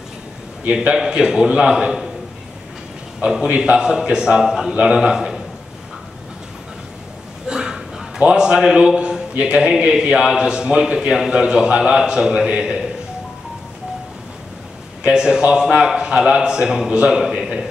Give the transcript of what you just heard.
ये डट के बोलना है और पूरी ताकत के साथ लड़ना है। बहुत सारे लोग ये कहेंगे कि आज इस मुल्क के अंदर जो हालात चल रहे हैं, कैसे खौफनाक हालात से हम गुजर रहे हैं।